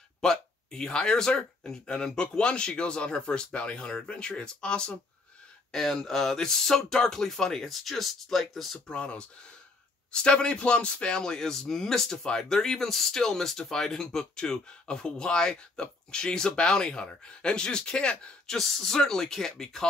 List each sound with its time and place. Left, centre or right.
0.2 s speech: centre
8.7 s speech: left
18.6 s speech: centre